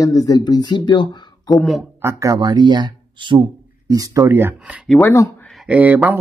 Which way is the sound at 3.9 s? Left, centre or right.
Right.